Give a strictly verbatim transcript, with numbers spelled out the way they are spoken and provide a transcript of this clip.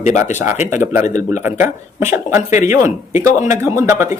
Debate sa akin, taga Plaridel, Bulacan ka, masyadong unfair yun. Ikaw ang naghamon, dapat.